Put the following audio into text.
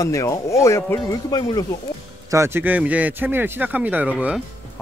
왔네요. 오, 야, 벌 왜 이렇게 많이 몰렸어? 오. 자, 지금 이제 채밀 시작합니다, 여러분.